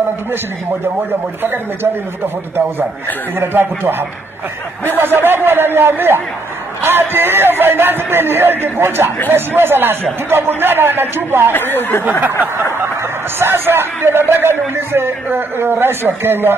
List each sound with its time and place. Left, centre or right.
0.3 s speech: right
3.3 s speech: right
11.5 s speech: left
12.0 s speech: right
13.4 s speech: right